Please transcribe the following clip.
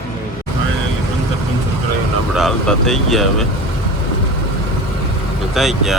Finally puncture puncture કરાવીને આપણે હાલતા થઈ ગયા. હવે થઈ ગયા.